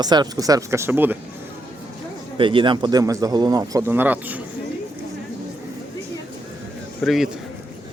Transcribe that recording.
Сербську, сербська ще буде. Підійдемо, подивимось до головного входу на ратушу. Привіт.